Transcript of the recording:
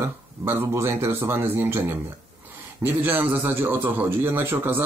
Bardzo był zainteresowany zniemczeniem mnie. Nie wiedziałem w zasadzie, o co chodzi, jednak się okazało,